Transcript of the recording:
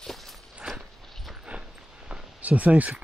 So thanks